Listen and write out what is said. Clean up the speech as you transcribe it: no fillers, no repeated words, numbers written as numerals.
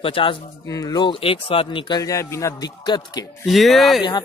50 लोग एक साथ निकल जाए बिना दिक्कत के। ये यहाँ।